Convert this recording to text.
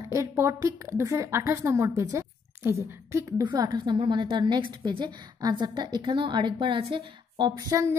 এরপর ঠিক 228 নম্বর পেজে, এই যে ঠিক 228 নম্বর মানে তার নেক্সট পেজে আনসারটা এখানেও আরেকবার আছে। অপশান।